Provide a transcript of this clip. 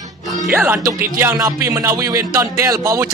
Tangkil antuk titiang napi menawi wénten tel pawecana.